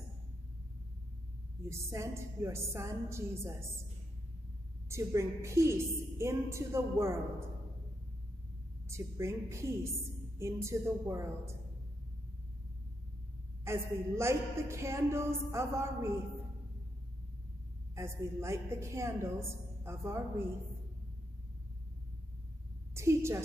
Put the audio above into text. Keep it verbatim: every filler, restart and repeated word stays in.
You sent your Son, Jesus, to bring peace into the world, to bring peace into the world. As we light the candles of our wreath, as we light the candles of our wreath, teach us.